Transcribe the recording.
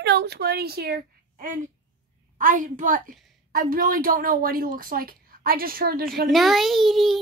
Knows when he's here, but I really don't know what he looks like. I just heard there's gonna be.